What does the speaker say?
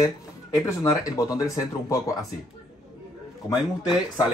Es presionar el botón del centro un poco así. Como ven ustedes, sale.